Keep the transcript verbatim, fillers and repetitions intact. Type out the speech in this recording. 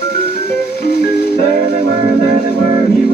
There they were, there they were, he